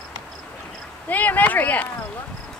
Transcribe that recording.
They didn't measure it yet. Wow, look.